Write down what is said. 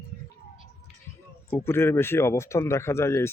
কুকুরের বেশি অবস্থান দেখা যায় এই।